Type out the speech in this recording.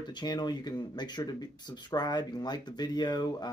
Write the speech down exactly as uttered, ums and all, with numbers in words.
The channel, you can make sure to be, subscribe, you can like the video.